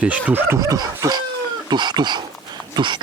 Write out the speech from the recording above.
Dur, dur, dur, dur. Dur, dur. Dur.